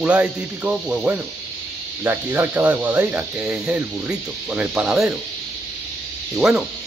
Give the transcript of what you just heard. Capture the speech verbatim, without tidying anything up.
Popular y típico, pues bueno, de aquí de Alcalá de Guadaira, que es el burrito con el panadero. Y bueno,